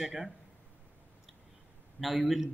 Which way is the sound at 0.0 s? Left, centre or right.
Centre.